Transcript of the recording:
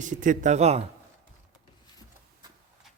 시트에다가.